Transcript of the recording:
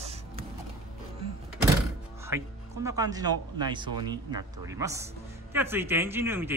はい、こんな感じの内装になっております。では続いてエンジンルーム見て